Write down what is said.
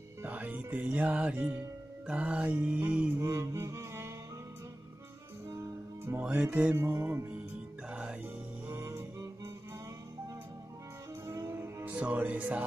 抱いてやりたい。燃えてもみたい。それさ。